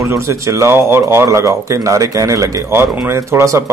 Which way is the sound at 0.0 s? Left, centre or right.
Right.